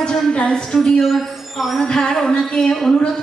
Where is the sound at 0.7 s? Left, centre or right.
Centre.